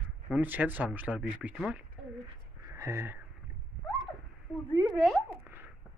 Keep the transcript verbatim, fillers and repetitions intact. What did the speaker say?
Onu içeri sarmışlar büyük bir ihtimal. Evet. He. Uzuyor be.